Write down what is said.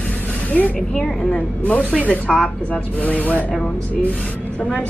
Here and here, and then mostly the top, because that's really what everyone sees. Sometimes.